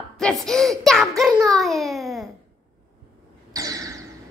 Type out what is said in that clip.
वापस टैप करना है।